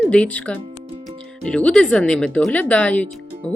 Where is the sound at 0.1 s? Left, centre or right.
Centre.